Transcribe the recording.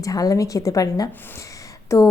ঝাল আমি খেতে পারি না। তো।